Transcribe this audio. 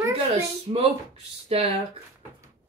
We got a smoke stack.